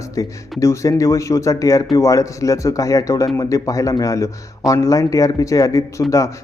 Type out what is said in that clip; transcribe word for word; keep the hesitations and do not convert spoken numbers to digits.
असते. दिवसेंदिवस शोचा T R P वाढत असल्याचं काही आठवड्यांमध्ये पाहायला मिळालं. Online T R पीच्या यादीत सुद्धा.